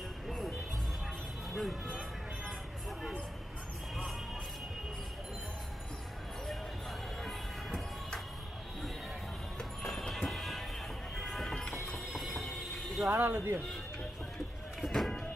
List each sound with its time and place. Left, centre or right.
1.5 s speech: centre
9.6 s music: centre
12.1 s mechanisms: centre
13.1 s speech: right
14.8 s a sound: centre